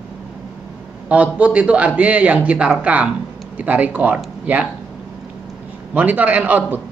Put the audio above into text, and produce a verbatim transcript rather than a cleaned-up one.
Output itu artinya yang kita rekam, kita record ya. Monitor and output.